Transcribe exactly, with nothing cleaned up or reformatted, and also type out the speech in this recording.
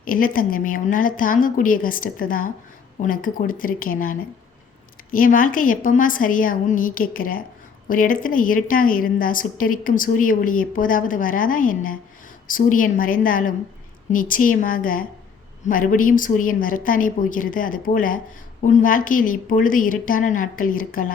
இல்லை தங்கமே, உன்னால் தாங்கக்கூடிய கஷ்டத்தை தான் உனக்கு கொடுத்துருக்கேன் நான். என் வாழ்க்கை எப்பமா சரியாகும் நீ கேட்குற. ஒரு இடத்துல இருட்டாக இருந்தால் சுட்டரிக்கும் சூரிய ஒளி எப்போதாவது வராதா என்ன? சூரியன் மறைந்தாலும் நிச்சயமாக மறுபடியும் சூரியன் வரத்தானே போகிறது. அதுபோல் உன் வாழ்க்கையில் இப்பொழுது இருட்டான நாட்கள் இருக்கலாம்.